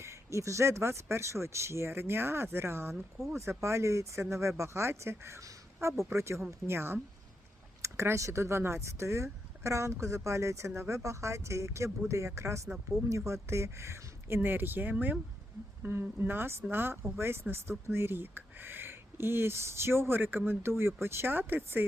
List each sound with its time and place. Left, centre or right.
0.0 s speech: right
2.9 s speech: centre
3.3 s speech: right
5.4 s speech: right
6.7 s speech: right